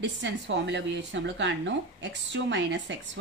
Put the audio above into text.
Distance formula ഉപയോഗിച്ച് നമ്മൾ കാണുന്നു. X2 minus x.